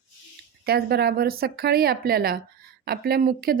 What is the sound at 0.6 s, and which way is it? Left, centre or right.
Speech, right.